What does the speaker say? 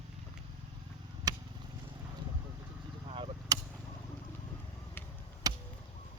45 แล้วบัด